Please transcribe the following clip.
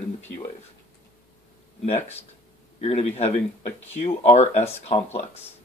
In the P wave. Next, you're going to be having a QRS complex.